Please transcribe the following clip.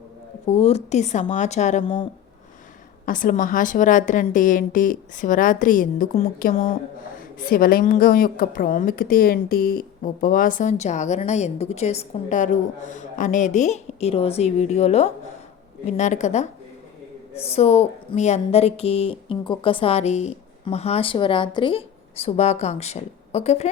పూర్తి సమాచారము, అసలు మహాశివరాత్రి అంటే ఏంటి, శివరాత్రి ఎందుకు ముఖ్యము, శివలింగం యొక్క ప్రాముఖ్యత ఏంటి, ఉపవాసం జాగరణ ఎందుకు చేసుకుంటారు అనేది ఈరోజు ఈ వీడియోలో విన్నారు కదా. సో మీ అందరికీ ఇంకొకసారి మహాశివరాత్రి శుభాకాంక్షలు. Okay friends.